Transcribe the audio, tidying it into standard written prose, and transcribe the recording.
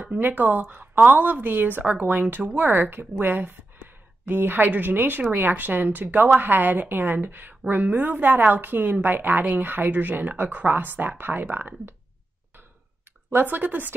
Nickel, all of these are going to work with the hydrogenation reaction to go ahead and remove that alkene by adding hydrogen across that pi bond. Let's look at the